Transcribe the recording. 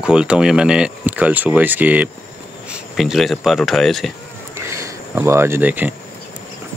खोलता हूँ। ये मैंने कल सुबह इसके पिंजरे से पर उठाए थे, अब आज देखें।